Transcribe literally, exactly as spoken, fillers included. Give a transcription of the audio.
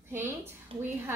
Paint, we have.